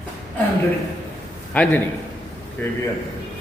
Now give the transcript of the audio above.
Antony. Antony. KVN.